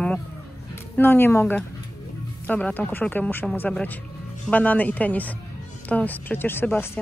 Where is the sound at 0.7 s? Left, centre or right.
Centre.